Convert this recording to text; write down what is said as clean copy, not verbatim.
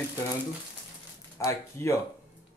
Aqui, ó.